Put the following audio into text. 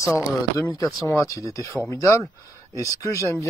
2400 watts, il était formidable. Et ce que j'aime bien,